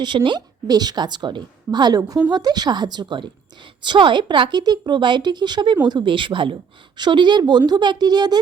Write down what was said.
বেশ কাজ করে, ভালো ঘুম হতে সাহায্য করে। 6, প্রাকৃতিক প্রোবায়োটিক হিসাবে মধু বেশ ভালো। শরীরের বন্ধু ব্যাকটেরিয়াদের।